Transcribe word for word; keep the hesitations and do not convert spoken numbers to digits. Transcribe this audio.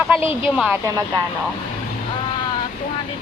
Caladium mo ate, magkano? Ah, two hundred.